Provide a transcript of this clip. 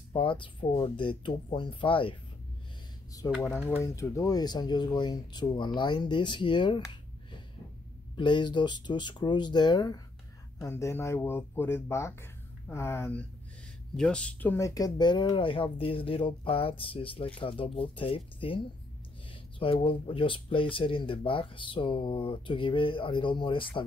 Spots for the 2.5. So what I'm going to do is I'm just going to align this here, place those two screws there, and then I will put it back. And just to make it better, I have these little pads. It's like a double tape thing. So I will just place it in the back so to give it a little more stability.